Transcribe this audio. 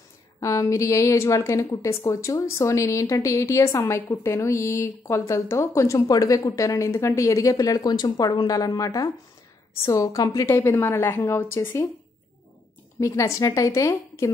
మీరు ఏ ఏజ్ వాళ్ళకైనా కుట్టేసుకోవచ్చు. సో నేను ఏంటంటే 8 ఇయర్స్ అమ్మాయికి కుట్టాను ఈ కొలతలతో. కొంచెం పొడవే కుట్టానండి, ఎందుకంటే ఎదిగే పిల్లలు కొంచెం పొడవు ఉండాలన్నమాట. సో కంప్లీట్ అయిపోయింది మన లెహంగా వచ్చేసి. మీకు నచ్చినట్టయితే కింద